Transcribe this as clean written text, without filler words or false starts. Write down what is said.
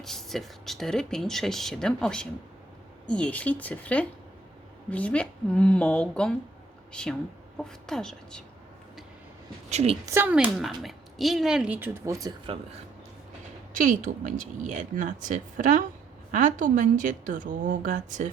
Cyfr 4, 5, 6, 7, 8. Jeśli cyfry w liczbie mogą się powtarzać. Czyli co my mamy? Ile liczb dwucyfrowych? Czyli tu będzie jedna cyfra, a tu będzie druga cyfra.